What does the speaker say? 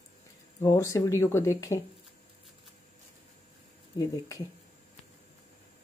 गौर से वीडियो को देखें, ये देखें।